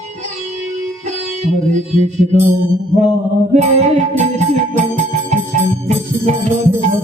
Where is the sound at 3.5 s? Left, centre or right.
Right.